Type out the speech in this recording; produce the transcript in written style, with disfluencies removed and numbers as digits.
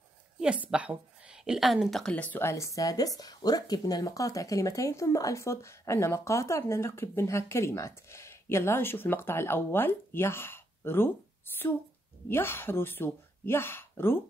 يسبح. الآن ننتقل للسؤال السادس. أركب من المقاطع كلمتين ثم ألفظ. عندنا مقاطع بدنا نركب منها كلمات. يلا نشوف المقطع الأول. يحرس، يحرس، يحرس.